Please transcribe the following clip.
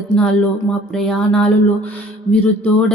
మా ప్రయాణాలలో మీరు తోడ.